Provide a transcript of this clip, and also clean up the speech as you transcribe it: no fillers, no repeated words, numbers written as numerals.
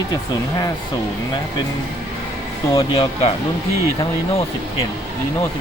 7050 นะ เป็น ตัวเดียวกับรุ่นพี่ทั้ง Reno 11 Reno.